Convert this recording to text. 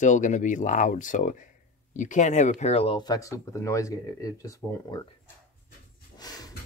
Still going to be loud, so you can't have a parallel effects loop with a noise gate. It just won't work.